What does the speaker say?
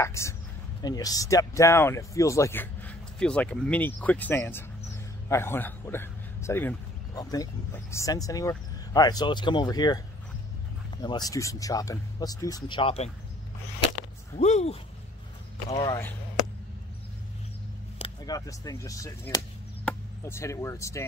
And you step down, it feels like a mini quicksands. All right, what is that even make like sense anywhere? All right, so let's come over here and let's do some chopping. Let's do some chopping. Woo! All right. I got this thing just sitting here. Let's hit it where it stands.